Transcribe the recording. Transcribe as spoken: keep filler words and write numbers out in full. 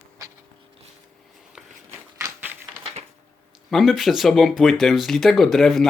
Mamy przed sobą płytę z litego drewna.